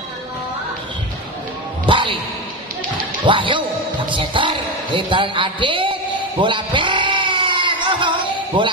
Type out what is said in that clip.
Bali Wahyu yang setter kita Adit bola back bola.